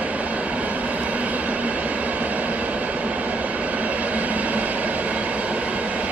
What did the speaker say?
(no speech)